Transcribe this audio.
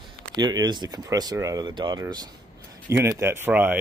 Here is the compressor out of the daughter's unit that fried.